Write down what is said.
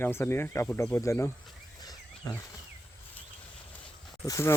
গামছা নিয়ে কাপড়টা বদলানো। হ্যাঁ। প্রথমে।